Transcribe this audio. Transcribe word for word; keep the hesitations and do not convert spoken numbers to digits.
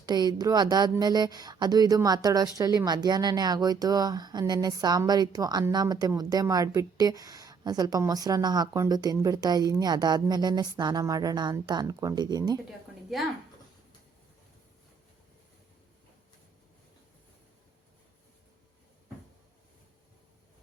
ಇದ್ದರು. ಅದಾದಮೇಲೆ ಅದು ಇದು ಮಾತಾಡೋ ಅಷ್ಟರಲ್ಲಿ ಮಧ್ಯಾಹ್ನನೇ ಆಗೋಯ್ತು. ನೆನ್ನೆ ಸಾಂಬಾರಿತ್ತು, ಅನ್ನ ಮತ್ತು ಮುದ್ದೆ ಮಾಡಿಬಿಟ್ಟು ಸ್ವಲ್ಪ ಮೊಸರನ್ನ ಹಾಕ್ಕೊಂಡು ತಿಂದ್ಬಿಡ್ತಾ ಇದ್ದೀನಿ. ಅದಾದಮೇಲೆ ಸ್ನಾನ ಮಾಡೋಣ ಅಂತ ಅಂದ್ಕೊಂಡಿದ್ದೀನಿ. ಹಾಕೊಂಡಿದ್ಯಾ?